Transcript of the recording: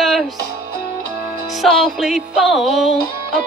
Softly fall.